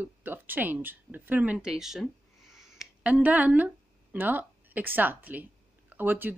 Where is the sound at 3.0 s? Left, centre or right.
Right.